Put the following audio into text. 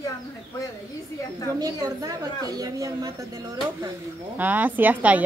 Yo me acordaba que allá había matas de loroca. Ah, sí, hasta allá.